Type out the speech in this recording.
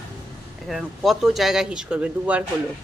এখানে কত জায়গায় হিস করবে, দুবার হলো।